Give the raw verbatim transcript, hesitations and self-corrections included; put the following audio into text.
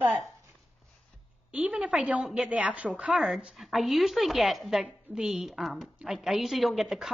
But even if I don't get the actual cards, I usually get the, the um, I, I usually don't get the